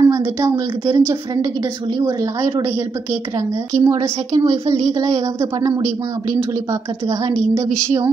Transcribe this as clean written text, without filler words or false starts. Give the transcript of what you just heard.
வந்துட்டு அவங்களுக்கு தெரிஞ்ச ஃப்ரெண்டு கிட்ட சொல்லி ஒரு லாயரோட ஹெல்ப் கேட்குறாங்க. கிம்மோட செகண்ட் ஒய்ஃபை லீகலா ஏதாவது பண்ண முடியுமா அப்படின்னு சொல்லி பாக்குறதுக்காக. அண்ட் இந்த விஷயம்